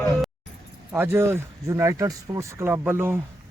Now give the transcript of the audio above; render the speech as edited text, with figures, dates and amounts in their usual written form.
اج United sports club ولوں